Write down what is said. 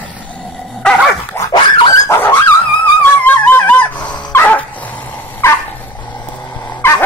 (no speech)